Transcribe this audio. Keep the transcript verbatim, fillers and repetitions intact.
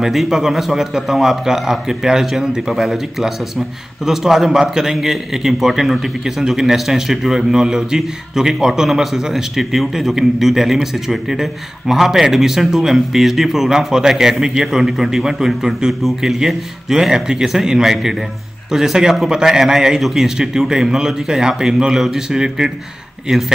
मैं दीपक और मैं स्वागत करता हूं आपका आपके प्यारे चैनल दीपक बायोलॉजी क्लासेस में। तो दोस्तों आज हम बात करेंगे एक इंपॉर्टेंट नोटिफिकेशन जो कि national institute of immunology, जो कि एक autonomous research institute है जो कि न्यू दिल्ली में सिचुएटेड है। वहां पे admission to P H D program for the academic year twenty twenty one twenty twenty two के लिए जो है एप्लीकेशन इन्वाइटेड है। तो जैसा कि आपको पता है एन आई आई जो कि इंस्टीट्यूट है इम्यूनोलॉजी का, यहाँ पे इम्यूनोलॉजी से रिलेटेड।